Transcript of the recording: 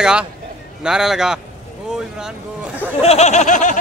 लगा, नारा लगा। ओ इमरान को।